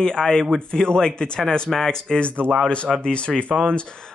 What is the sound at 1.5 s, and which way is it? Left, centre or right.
Speech, centre.